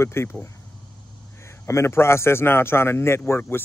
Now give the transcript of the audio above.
With people. I'm in the process now trying to network with